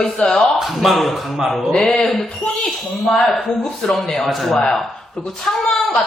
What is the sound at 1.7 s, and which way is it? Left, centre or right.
Speech, centre.